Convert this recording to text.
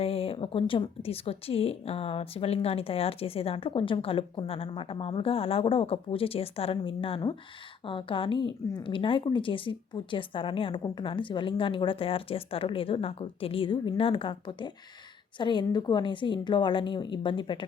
కొంచెం తీసుకొచ్చి శివలింగాన్ని తయారు చేసే దాంట్లో కొంచెం కలుపుకున్నాను అనమాట. మామూలుగా అలా కూడా ఒక పూజ చేస్తారని విన్నాను, కానీ వినాయకుడిని చేసి పూజ చేస్తారని అనుకుంటున్నాను. శివలింగాన్ని కూడా తయారు చేస్తారో లేదో నాకు తెలియదు, విన్నాను. కాకపోతే సరే ఎందుకు అనేసి ఇంట్లో వాళ్ళని ఇబ్బంది పెట్ట.